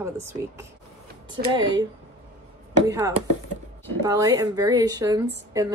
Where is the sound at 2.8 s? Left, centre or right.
Centre.